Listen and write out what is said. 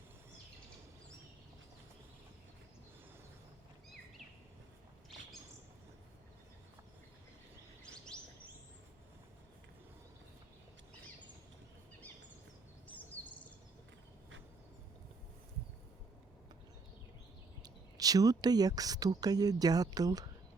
Чути, як стукає дятел.